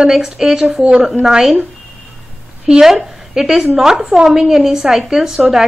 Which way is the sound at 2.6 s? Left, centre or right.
Centre.